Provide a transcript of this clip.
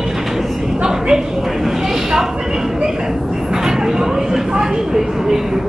Doch nicht. Ich glaube nicht.